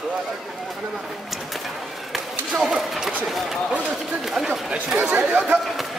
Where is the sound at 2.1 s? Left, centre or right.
Centre.